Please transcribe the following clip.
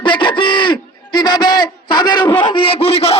দেখেছি কিভাবে তাদের উপরে দিয়ে গুলি করা।